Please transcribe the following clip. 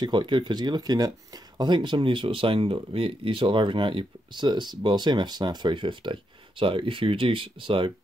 Quite good because you're looking at, I think somebody sort of saying that you sort of averaging out your, well, CMF's now 350. So if you reduce, so